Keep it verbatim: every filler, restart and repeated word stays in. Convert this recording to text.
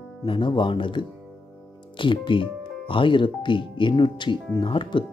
நனவானது. கிபி ஆயிரத்தி எண்ணூற்றி நாற்பத்தி.